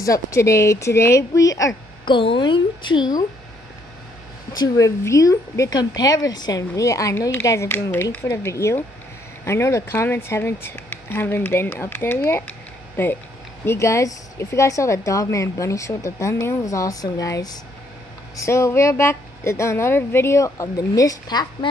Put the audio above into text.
Up today? Today we are going to review the comparison. I know you guys have been waiting for the video. I know the comments haven't been up there yet, but you guys, if you guys saw the Dogman Bunny short, the thumbnail was awesome, guys. So we are back with another video of the Miss Pac-Man.